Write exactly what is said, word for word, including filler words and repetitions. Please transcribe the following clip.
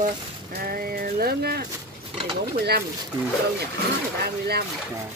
À, lớn á thì bốn mươi lăm, Ừ. tô nhỏ thì ba mươi lăm. À.